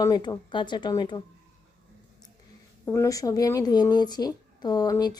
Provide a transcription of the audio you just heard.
Tomato, কাঁচা tomato. এগুলো সবই আমি ধুয়ে নিয়েছি। তো আমি